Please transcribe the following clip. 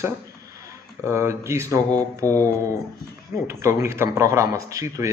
Дійсного по. Ну, тобто у них там програма зчитує.